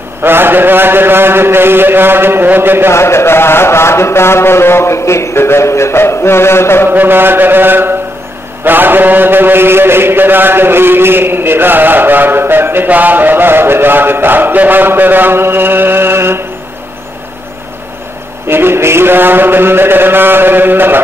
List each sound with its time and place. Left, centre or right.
0.2 s a sound: right
2.9 s mantra: left
6.9 s mantra: right
18.5 s mantra: right